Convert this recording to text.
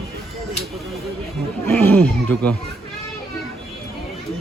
ঢুকো।